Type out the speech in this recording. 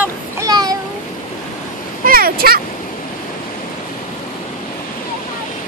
Hello. Hello, chap.